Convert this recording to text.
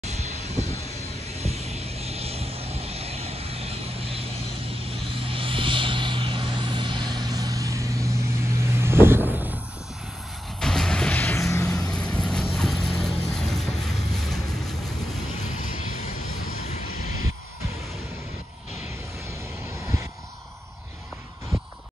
(no speech)